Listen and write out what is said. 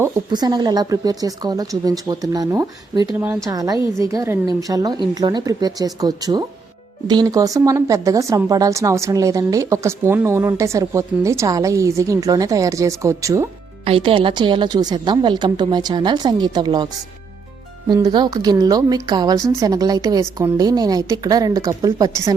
ఉప్పు శనగలు ఎలా ప్రిపేర్ చేసుకోవాలో చూపించబోతున్నాను. వీటిని మనం చాలా ఈజీగా 2 నిమిషాల్లో ఇంట్లోనే ప్రిపేర్ చేసుకోవచ్చు. దీనికోసం మనం పెద్దగా శ్రమ పడాల్సిన అవసరం లేదండి. ఒక స్పూన్ నూనె ఉంటే సరిపోతుంది. చాలా ఈజీగా ఇంట్లోనే తయారు చేసుకోవచ్చు. అయితే ఎలా చేయాలో చూసేద్దాం. Welcome to my channel Sangeetha vlogs. ముందుగా ఒక గిన్నెలో మీకు కావాల్సిన శనగలు అయితే వేసుకోండి. నేనైతే ఇక్కడ 2 కప్పులు పచ్చి